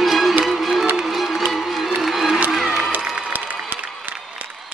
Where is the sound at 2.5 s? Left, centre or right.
Centre.